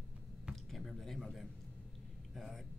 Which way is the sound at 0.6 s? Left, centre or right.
Centre.